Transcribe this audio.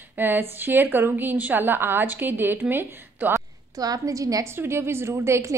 Share करूँगी इंशाल्लाह आज के डेट में। तो आपने जी नेक्स्ट वीडियो भी ज़रूर देख लें।